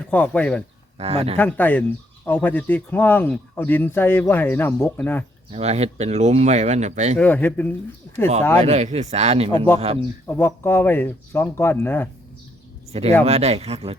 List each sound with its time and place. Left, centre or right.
0.1 s speech: centre
0.9 s speech: right
1.4 s speech: centre
5.5 s speech: right
7.2 s speech: centre
8.6 s speech: right
10.2 s speech: centre
12.9 s speech: right